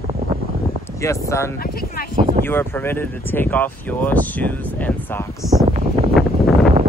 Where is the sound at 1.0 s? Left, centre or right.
Centre.